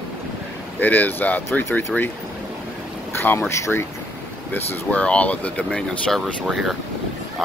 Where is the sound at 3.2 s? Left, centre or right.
Left.